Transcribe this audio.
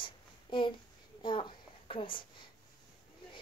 In, out, across.